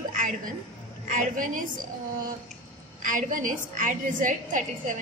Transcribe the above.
Add 1. Add 1 is add result 37.